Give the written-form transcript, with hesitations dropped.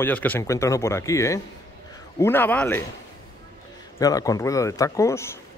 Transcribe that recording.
Joyas que se encuentran por aquí, ¿eh? Una vale. Mírala, con rueda de tacos.